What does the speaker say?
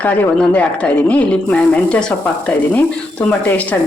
ತರಕಾರಿ ಒಂದೊಂದೇ ಹಾಕ್ತಾ ಇದ್ದೀನಿ. ಇಲ್ಲಿ ಮೆಂತ್ಯ ಸೊಪ್ಪು ಹಾಕ್ತಾ ಇದ್ದೀನಿ, ತುಂಬ ಟೇಸ್ಟಾಗಿ.